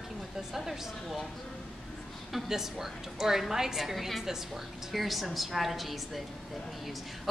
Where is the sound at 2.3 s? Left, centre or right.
Centre.